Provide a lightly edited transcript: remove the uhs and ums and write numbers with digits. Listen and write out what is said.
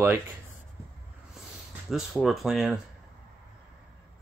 Like this floor plan.